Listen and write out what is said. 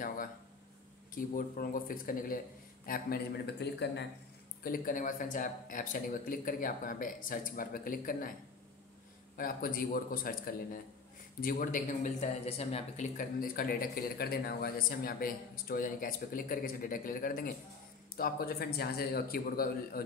होगा। Keyboard problem को fix करने के लिए ऐप मैनेजमेंट पे क्लिक करना है। क्लिक करने के बाद friends app setting पे क्लिक करके आपको यहाँ पे सर्च बार पे क्लिक करना है और आपको जीबोर्ड को सर्च कर लेना है। जीबोर्ड देखने को मिलता है। जैसे हम यहाँ पे क्लिक कर देंगे इसका डेटा क्लियर कर देना होगा। जैसे हम यहाँ पे स्टोरेज यानी कैश पे क्लिक करके इसका डेटा क्लियर कर देंगे तो आपको जो फ्रेंड्स यहाँ से कीबोर्ड का।